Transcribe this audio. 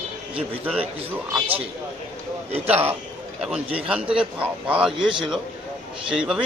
যে ভিতরে কিছু আছে। এটা এখন যেখান থেকে পাওয়া গিয়েছিল সেইভাবেই।